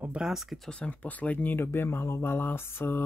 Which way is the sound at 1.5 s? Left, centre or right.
Left.